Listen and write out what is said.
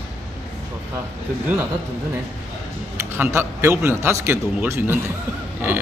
좋다. 든든하다, 든든해. 배고프면 5개 더 먹을 수 있는데. 예.